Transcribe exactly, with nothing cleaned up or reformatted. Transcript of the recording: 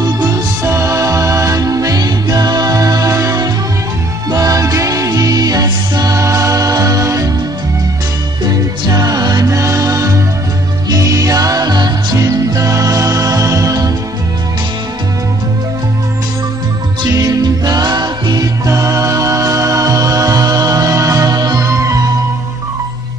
Gugusan mega bagai hiasan kencana, ialah cinta, cinta kita.